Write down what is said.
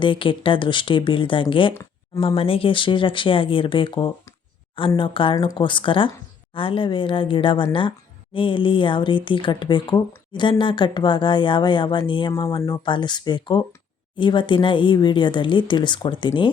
ಕೆಟ್ಟ ದೃಷ್ಟಿ ಬೀಳ್ದಂಗೆ ನಮ್ಮ ಮನೆಗೆ ಶ್ರೀರಕ್ಷೆಯಾಗಿ ಇರಬೇಕು ಅನ್ನೋ ಕಾರಣಕ್ಕೋಸ್ಕರ ಆಲೋವೆರಾ ಗಿಡವನ್ನು ಮನೆಯಲ್ಲಿ ಯಾವ ರೀತಿ ಕಟ್ಟಬೇಕು, ಇದನ್ನು ಕಟ್ಟುವಾಗ ಯಾವ ಯಾವ ನಿಯಮವನ್ನು ಪಾಲಿಸಬೇಕು, ಇವತ್ತಿನ ಈ ವಿಡಿಯೋದಲ್ಲಿ ತಿಳಿಸ್ಕೊಡ್ತೀನಿ.